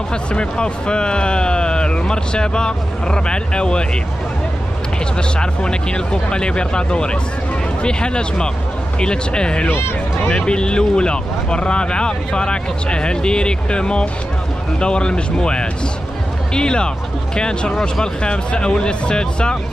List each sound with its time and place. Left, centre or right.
0.1 s speech: left
5.4 s speech: left